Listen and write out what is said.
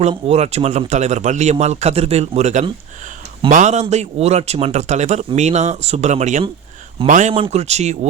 ஊராட்சி மன்றம் தலைவர் வள்ளியம்மாள் கதிர்வேல் முருகன், மாராந்தை ஊராட்சி மன்ற தலைவர் மீனா சுப்பிரமணியன், மாயமான்குறிச்சி.